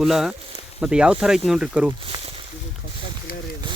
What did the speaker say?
ಕುಲ ಮತ್ತು ಯಾವ ಥರ ಐತಿ ನೋಡ್ರಿ ಕರು. ಇದು ಪಕ್ಕ ಕಿಲರ್ ಇದು.